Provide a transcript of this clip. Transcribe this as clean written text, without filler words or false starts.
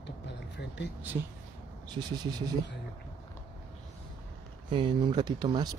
Para el frente. Sí. En un ratito más.